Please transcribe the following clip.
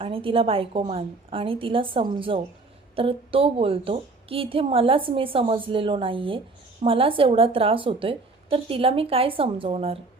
आणि तिला बायको मान आणि तिला समजव. तर तो बोलतो की इथे मलाच मी समजलेलो नाही आहे, मलाच एवढा त्रास होतोय, तर तिला मी काय समजवणार?